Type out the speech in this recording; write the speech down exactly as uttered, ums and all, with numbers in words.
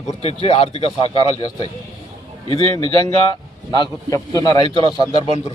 గుర్తించి ఆర్థిక సహకారాలు చేస్తాయి. ఇది నిజంగా నాకు చెప్తున్న రైతుల సందర్భం.